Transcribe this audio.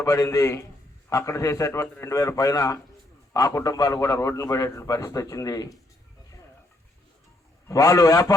పడింది. అక్కడ చేసేటువంటి 2000 పైన ఆ కుటుంబాలు కూడా రోడ్డును పడేటువంటి పరిస్థితి వచ్చింది. వాళ్ళు వ్యాపారం.